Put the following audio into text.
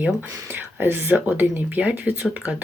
з 1,5%